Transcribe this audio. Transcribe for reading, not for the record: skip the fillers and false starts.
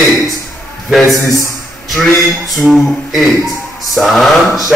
8 verses 3 to 8. Psalm.